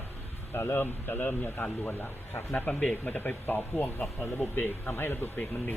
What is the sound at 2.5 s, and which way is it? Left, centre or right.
Speech, left.